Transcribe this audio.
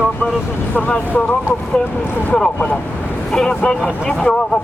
Березня 2014 року в центрі Сімферополя. Через 10 днів його.